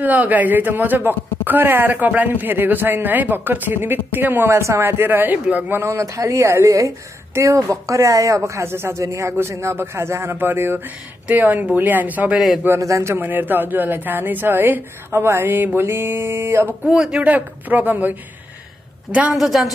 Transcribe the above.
ल गाइज है त म चाहिँ भर्खरै आएर कपडा नि फेरेको छैन है, भर्खर छिर्ने बित्तिकै मोबाइल समातेर है भ्लग बनाउन थालिहालेँ है। त्यो भर्खरै आयो, अब खाजा साजा नि खाएको छैन, अब खाजा खान पर्यो। त्यही अनि भोलि हामी सबैले हेल्प गर्न जान्छौँ भनेर त हजुरहरूलाई थाहा नै छ है। अब हामी भोलि अब को एउटा प्रब्लम भयो, जान त जान्छु।